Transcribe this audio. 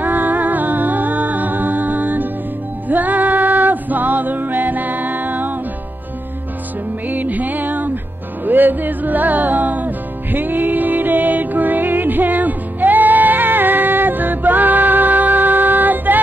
The father ran out to meet him with his love. He did greet him at the barn.